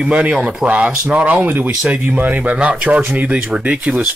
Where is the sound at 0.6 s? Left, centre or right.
Right.